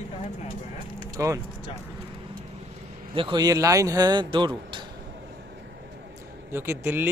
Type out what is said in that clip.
कौन? देखो ये लाइन है दो रूट, जो कि दिल्ली।